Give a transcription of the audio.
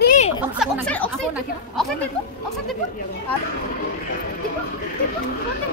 Oksai, oksai, oksai. Oksai tipo, oksai tipo.